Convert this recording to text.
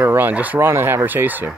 Run. Just run and have her chase you.